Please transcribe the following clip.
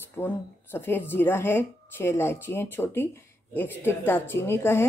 Spoon सफ़ेद ज़ीरा है, 6 इलायची हैं छोटी, एक स्टिक दालचीनी का है।